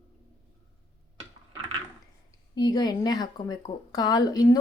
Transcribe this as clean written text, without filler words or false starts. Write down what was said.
ಈಗ ಎಣ್ಣೆ ಹಾಕ್ಕೊಬೇಕು. ಕಾಲು ಇನ್ನೂ.